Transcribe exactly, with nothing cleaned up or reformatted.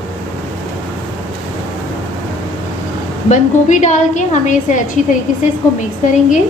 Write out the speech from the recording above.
बंद गोभी डाल के हमें इसे अच्छी तरीके से इसको मिक्स करेंगे।